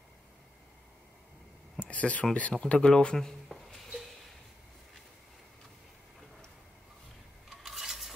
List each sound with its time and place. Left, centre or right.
1.8 s speech: left
7.4 s rub: centre